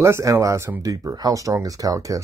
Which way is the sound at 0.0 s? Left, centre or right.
Right.